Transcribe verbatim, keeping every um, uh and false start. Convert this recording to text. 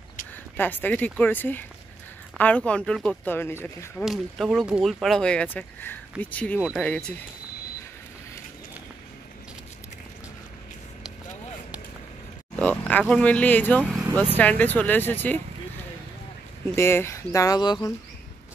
আজ থেকে ঠিক করেছি আরও কন্ট্রোল করতে হবে নিজেকে। আমার মুখটা পুরো গোল পাড়া হয়ে গেছে, বিচ্ছিরি মোটা হয়ে গেছে। তো এখন মেনলি এই যে বাস স্ট্যান্ডে চলে এসেছি, দিয়ে দাঁড়াবো এখন।